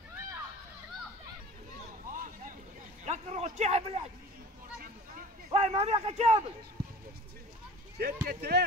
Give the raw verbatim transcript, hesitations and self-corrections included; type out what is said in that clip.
Yaqinroq kel, блядь. Voy, mana bu yoqqa kel. Ket, ket.